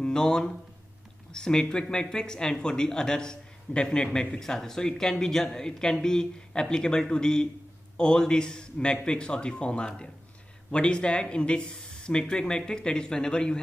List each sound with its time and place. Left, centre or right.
0.0 s a man's voice: centre